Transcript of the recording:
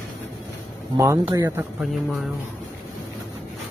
Манго, я так понимаю.